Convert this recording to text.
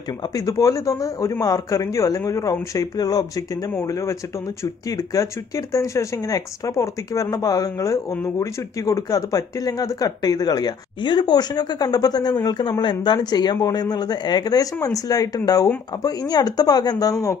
അപ്പോൾ ഇതുപോലെ ഇതൊന്ന് ഒരു മാർക്കറിന്റെയോ അല്ലെങ്കിൽ ഒരു റൗണ്ട് ഷേപ്പിലുള്ള ഒബ്ജക്റ്റിന്റെ മുകളിലോ വെച്ചിട്ടൊന്ന് ചുറ്റിയെടുക്കുക. ചുറ്റിയെടുത്തതിന് ശേഷം ഇങ്ങനെ എക്സ്ട്രാ പുറത്തേക്ക് വരുന്ന ഭാഗങ്ങൾ ഒന്നുകൂടി ചുറ്റി കൊടുക്കുക. അത് പറ്റില്ലെങ്കിൽ അത് കട്ട് ചെയ്ത് കളയുക. ഈ ഒരു പോർഷനൊക്കെ കണ്ടപ്പോൾ തന്നെ നിങ്ങൾക്ക് നമ്മൾ എന്താണ് ചെയ്യാൻ പോകണമെന്നുള്ളത് ഏകദേശം മനസ്സിലായിട്ടുണ്ടാവും. അപ്പോൾ ഇനി അടുത്ത ഭാഗം എന്താണെന്ന് നോക്കാം.